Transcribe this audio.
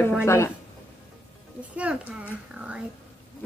It's not that hard.